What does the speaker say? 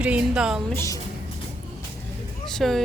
Küreğini de almış. Şöyle.